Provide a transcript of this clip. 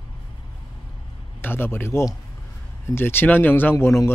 닫아버리고 이제 지난 영상 보는.